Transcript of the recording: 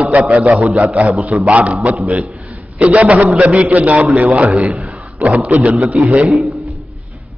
पैदा हो जाता है मुसलमान उम्मत में कि जब हम नबी के नाम लेवा हैं तो हम तो जन्नती हैं ही।